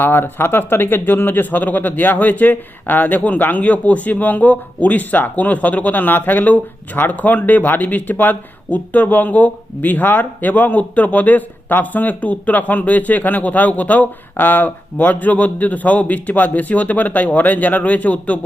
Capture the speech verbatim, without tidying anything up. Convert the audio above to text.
আর সাতাশ তারিখের জন্য যে সতর্কতা দেওয়া হয়েছে, দেখুন গাঙ্গেয় পশ্চিমবঙ্গ, উড়িষ্যা কোনো সতর্কতা না থাকলেও ঝাড়খণ্ডে ভারী বৃষ্টিপাত, উত্তরবঙ্গ, বিহার এবং উত্তরপ্রদেশ, তার সঙ্গে একটু উত্তরাখণ্ড রয়েছে, এখানে কোথাও কোথাও বজ্রবিদ্যুৎ সহ বৃষ্টিপাত বেশি হতে পারে, তাই অরেঞ্জ অ্যালার্ট রয়েছে উত্তর।